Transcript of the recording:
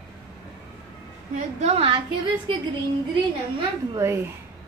एकदम आंखें भी इसके ग्रीन ग्रीन है ना। वही।